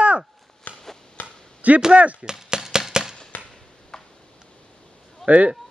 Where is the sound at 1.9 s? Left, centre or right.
Right.